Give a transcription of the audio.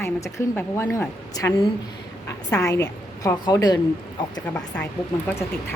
มันจะขึ้นไปเพราะว่าเนื้อชั้น ทรายเนี่ยพอเขาเดินออกจากกระบะทรายปุ๊บมันก็จะติด